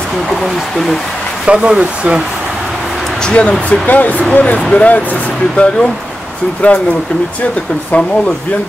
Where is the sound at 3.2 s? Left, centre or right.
Centre.